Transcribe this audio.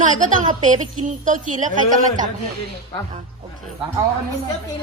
น่อยก็ต้องเอาเป๋ไปกินโต๊ะจีนแล้วใครจะมาจับให้ ไป อ่ะโอเค เอาอันนี้มา